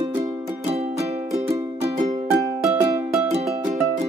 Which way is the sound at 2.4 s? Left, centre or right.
Right.